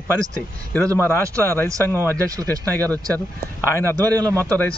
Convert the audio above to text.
పరిస్థితి. ఈరోజు మా రాష్ట్ర రైతు సంఘం అధ్యక్షులు కృష్ణయ్య గారు వచ్చారు. ఆయన ఆధ్వర్యంలో మొత్తం రైతు